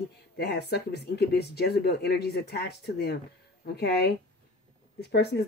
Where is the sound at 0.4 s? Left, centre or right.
Left.